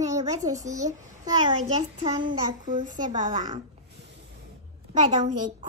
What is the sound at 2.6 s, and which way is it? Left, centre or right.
Speech, right.